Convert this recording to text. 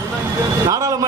நாடாளுமன்ற.